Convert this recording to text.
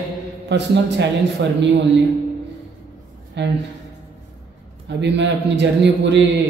Personal challenge for me only. And अभी मैं अपनी जर्नी पूरी।